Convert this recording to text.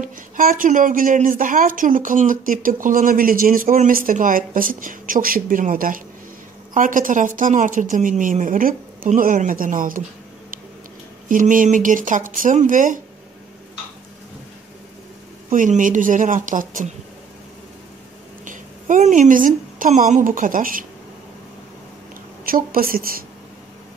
Her türlü örgülerinizde her türlü kalınlıkta ipte kullanabileceğiniz, örmesi de gayet basit, çok şık bir model. Arka taraftan artırdığım ilmeğimi örüp bunu örmeden aldım. İlmeğimi geri taktım ve bu ilmeği de üzerinden atlattım. Örneğimizin tamamı bu kadar. Çok basit.